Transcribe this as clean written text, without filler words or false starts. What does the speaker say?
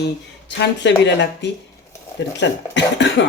छान चवीला लागती. तर चला.